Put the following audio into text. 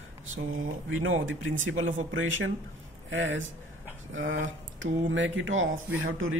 So we know the principle of operation as to make it off, we have to